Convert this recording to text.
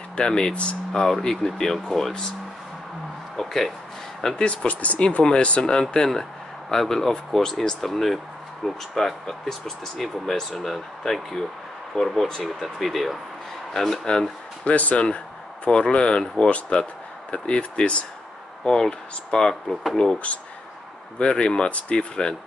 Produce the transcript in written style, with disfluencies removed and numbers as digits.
damage our ignition coils. Okay, and this was this information, and then I will of course install new plugs back, but this was this information, and thank you for watching that video. And lesson for learn was that if this old spark plug looks very much different.